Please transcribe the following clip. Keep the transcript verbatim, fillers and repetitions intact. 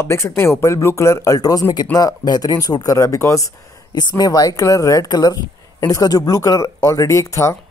आप देख सकते हैं ओपल ब्लू कलर अल्ट्रोज में कितना बेहतरीन सूट कर रहा है, because इसमें white colour, red colour and इसका जो blue colour already एक था।